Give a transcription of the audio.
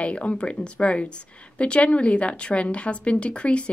On Britain's roads, but generally that trend has been decreasing.